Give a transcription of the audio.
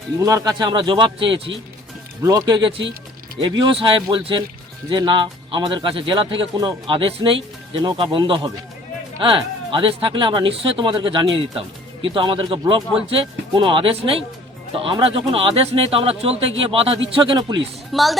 উনার কাছে আমরা জবাব চেয়েছি, ব্লকে গেছি, এবিও সাহেব বলছেন যে না, আমাদের কাছে জেলা থেকে কোনো আদেশ নেই যে নৌকা বন্ধ হবে। হ্যাঁ, আদেশ থাকলে আমরা নিশ্চয়ই তোমাদেরকে জানিয়ে দিতাম, কিন্তু আমাদেরকে ব্লক বলছে কোনো আদেশ নেই। তো আমরা যখন আদেশ নেই, তো আমরা চলতে গিয়ে বাধা দিচ্ছ কেন পুলিশ? মালদা।